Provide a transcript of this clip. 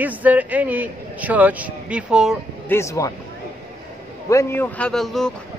Is there any church before this one? When you have a look